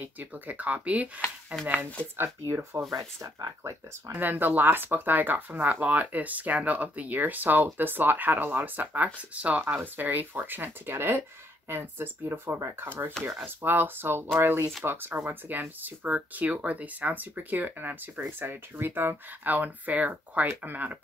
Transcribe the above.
A duplicate copy, and then it's a beautiful red step back like this one. And then the last book that I got from that lot is Scandal of the Year. So this lot had a lot of step backs, so I was very fortunate to get it. And it's this beautiful red cover here as well. So Laura Lee's books are once again super cute, or they sound super cute, and I'm super excited to read them. I own fair quite amount of